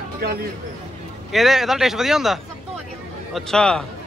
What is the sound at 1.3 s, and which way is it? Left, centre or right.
Speech, centre.